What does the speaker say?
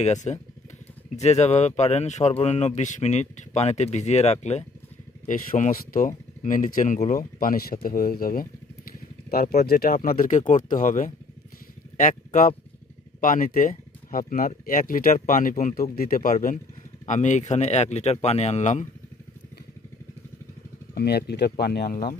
গেছে। যে যেভাবে পারেন সর্বনিম্ন 20 মিনিট পানিতে ভিজিয়ে রাখলে এই সমস্ত মেডিসিনগুলো পানির সাথে হয়ে যাবে। তারপর যেটা আপনাদেরকে করতে হবে, 1 কাপ পানিতে আপনার 1 লিটার পানি পর্যন্ত দিতে পারবেন। আমি এখানে 1 লিটার পানি আনলাম, আমি 1 লিটার পানি আনলাম।